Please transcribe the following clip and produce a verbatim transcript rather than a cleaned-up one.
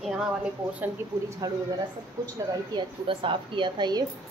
यहाँ वाले पोर्शन की पूरी झाड़ू वगैरह सब कुछ लगाई थी, आज पूरा साफ़ किया था ये।